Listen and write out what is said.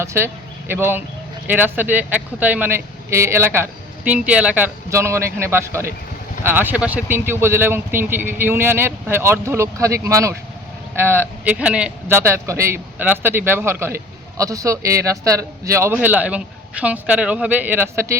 আছে এবং এই রাস্তাটি এক কথায় মানে এই এলাকার তিনটি এলাকার জনগণ এখানে বাস করে। আশেপাশে তিনটি উপজেলা এবং তিনটি ইউনিয়নের প্রায় অর্ধ লক্ষাধিক মানুষ এখানে যাতায়াত করে, এই রাস্তাটি ব্যবহার করে। অথচ এই রাস্তার যে অবহেলা এবং সংস্কারের অভাবে এই রাস্তাটি।